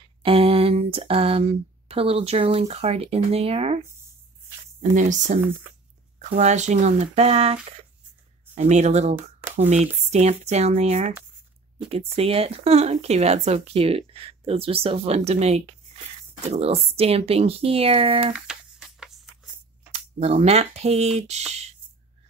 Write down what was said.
And put a little journaling card in there. And there's some collaging on the back. I made a little homemade stamp down there. You could see it. It came out so cute. Those were so fun to make. Did a little stamping here. Little map page.